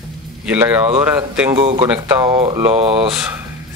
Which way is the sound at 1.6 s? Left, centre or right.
Right.